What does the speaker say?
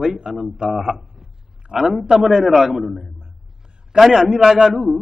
Why అనంతాహ, అనంతములైన రాగములు ఉన్నాయమ్మా. కానీ అన్ని రాగాలు